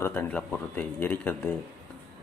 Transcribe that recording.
தண்ணியில் போடுறது, எரிக்கிறது.